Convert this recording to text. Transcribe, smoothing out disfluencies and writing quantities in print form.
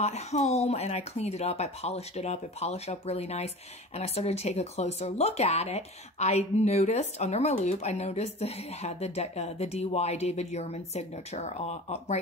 Got home and I cleaned it up. I polished it up. It polished up really nice. And I started to take a closer look at it. I noticed under my loupe, I noticed that it had the DY David Yurman signature right